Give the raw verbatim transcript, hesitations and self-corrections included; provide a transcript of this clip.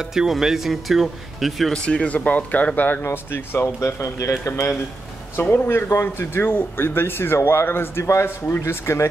Tool, amazing tool. If you're serious about car diagnostics, I'll definitely recommend it. So what we are going to do, this is a wireless device, we'll just connect